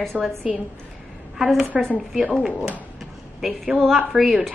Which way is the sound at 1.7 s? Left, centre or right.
Centre.